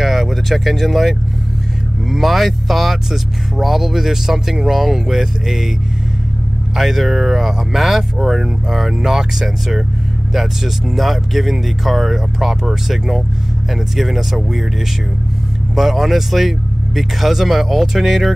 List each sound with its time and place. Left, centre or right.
0.0 s speech: centre
6.7 s speech: centre
15.7 s speech: centre